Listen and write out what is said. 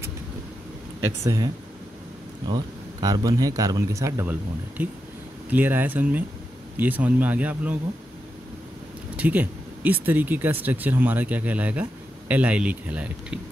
X है और carbon है, कार्बन के साथ डबल बॉन्ड है, ठीक। क्लियर आया समझ में? ये समझ में आ गया आप लोगों को, ठीक है। इस तरीके का स्ट्रक्चर हमारा क्या कहलाएगा, एलाइलिक हैलाइड, ठीक।